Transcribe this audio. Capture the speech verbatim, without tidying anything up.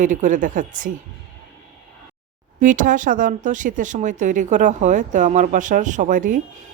তৈরি করে দেখাচ্ছি। পিঠা সাধারণত শীতের সময় তৈরি করা হয়, তো আমার বাসার সবারই।